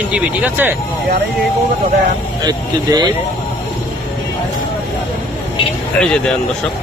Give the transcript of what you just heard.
TV, ঠিক আছে? একটু দেই, এই যে দেন দর্শক।